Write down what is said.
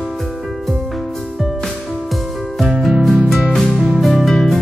(no speech)